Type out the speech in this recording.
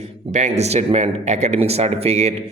bank statement, academic certificate.